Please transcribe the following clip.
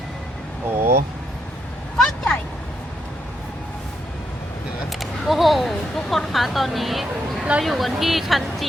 โอ้ โคตรใหญ่ โอ้โห ทุกคนคะตอนนี้เราอยู่กันที่ชั้น G.